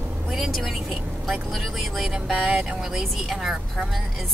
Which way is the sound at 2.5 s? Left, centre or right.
Centre.